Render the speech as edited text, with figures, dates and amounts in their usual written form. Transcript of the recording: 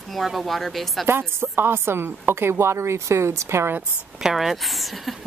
More of a water-based substance. That's awesome. Okay, watery foods, parents. Parents.